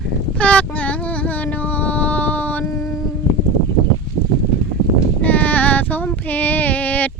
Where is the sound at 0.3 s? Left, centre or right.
Left.